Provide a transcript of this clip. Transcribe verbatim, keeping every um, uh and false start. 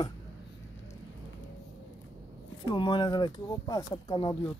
Filmando ela aqui, eu vou passar pro canal do YouTube.